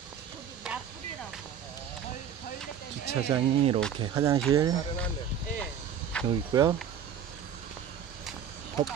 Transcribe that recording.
주차장이 이렇게 화장실 여기 있고요.